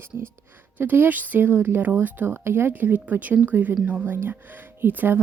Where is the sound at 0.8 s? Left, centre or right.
Right.